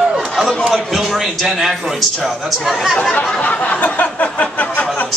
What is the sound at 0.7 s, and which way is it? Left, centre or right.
A man's voice, centre.